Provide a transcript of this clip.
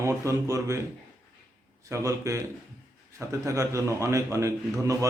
সমর্থন করবে। সকলকে সাথে থাকার জন্য অনেক অনেক ধন্যবাদ।